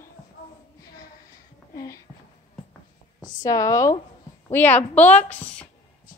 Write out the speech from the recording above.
So, we have books.